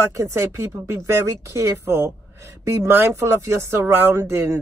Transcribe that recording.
I can say, people, be very careful. Be mindful of your surroundings.